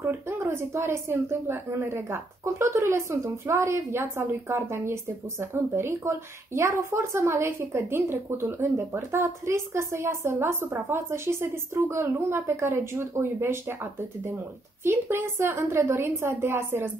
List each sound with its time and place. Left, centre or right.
0.0 s a woman's voice: right
14.8 s a woman's voice: right